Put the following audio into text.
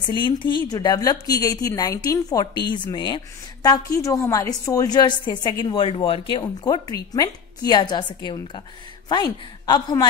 थी जो डेवलप की गई थी 1940s में, ताकि जो हमारे सोल्जर्स थे second world war के, उनको ट्रीटमेंट किया जा सके उनका। फाइन। अब हमारे